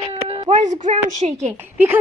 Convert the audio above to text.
Why is the ground shaking? Because